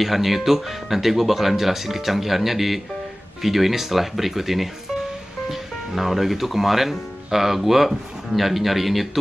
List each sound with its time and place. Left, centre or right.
0.0 s speech: centre